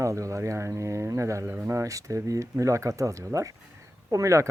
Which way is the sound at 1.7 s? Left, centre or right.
Right.